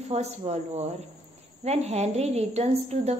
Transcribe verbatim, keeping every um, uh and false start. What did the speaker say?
First World War. When Henry returns to the